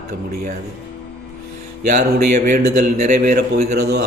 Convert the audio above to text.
முடியாது. யாருடைய வேண்டுதல் நிறைவேறப் போகிறதோ.